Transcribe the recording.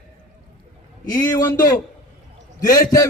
ಈ ಒಂದು ದ್ವೇಷ.